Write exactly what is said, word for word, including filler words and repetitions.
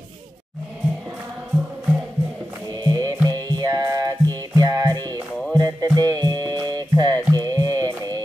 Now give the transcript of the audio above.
ये मैया की प्यारी मूरत देख के।